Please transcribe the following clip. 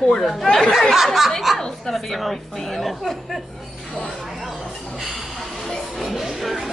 Quarter. I think it was gonna be a refill.